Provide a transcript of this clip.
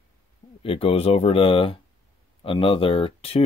It goes over to another 2.